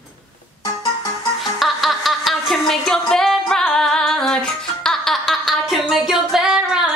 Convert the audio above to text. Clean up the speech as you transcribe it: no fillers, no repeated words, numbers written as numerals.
I can make your bed rock. I can make your bed rock.